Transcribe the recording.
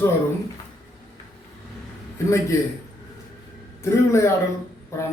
வரும் இன்னைக்கு திருவிளையாடல் புராணம்.